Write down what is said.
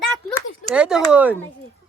এই দেখুন।